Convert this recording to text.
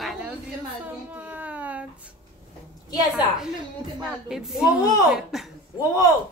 I love you so much. Kiyès sa? Wowo! Wowo!